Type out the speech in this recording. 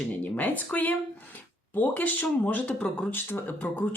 Німецької. Поки що можете прокручувати.